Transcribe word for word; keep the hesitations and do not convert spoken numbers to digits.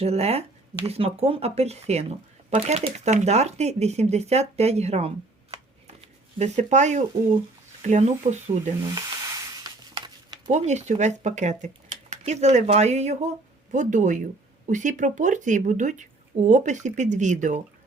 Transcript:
Желе зі смаком апельсину. Пакетик стандартний вісімдесят п'ять грам. Висипаю у скляну посудину. Повністю весь пакетик. І заливаю його водою. Усі пропорції будуть у описі під відео.